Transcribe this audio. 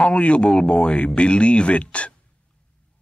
Soluble, boy, believe it."